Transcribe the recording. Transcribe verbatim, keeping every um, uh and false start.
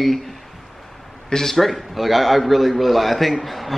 It's just great. Like I, I really, really like, I think,